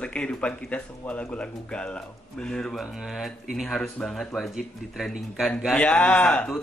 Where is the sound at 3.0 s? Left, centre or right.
Centre.